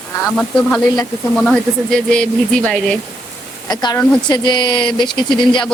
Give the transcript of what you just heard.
আমার তো ভালোই লাগতেছে, মনে হইতেছে যে ভিজি বাইরে, কারণ হচ্ছে যে বেশ কিছুদিন যাবত।